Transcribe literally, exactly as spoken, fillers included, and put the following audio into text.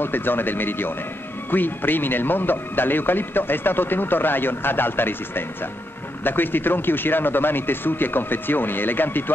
Molte zone del meridione. Qui, primi nel mondo, dall'eucalipto è stato ottenuto rayon ad alta resistenza. Da questi tronchi usciranno domani tessuti e confezioni, eleganti toilette.